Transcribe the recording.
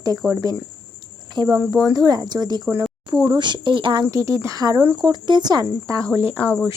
করবেন। এবং বন্ধুরা, যদি কোনো পুরুষ এই আংটিটি ধারণ করতে চান তাহলে অবশ্যই।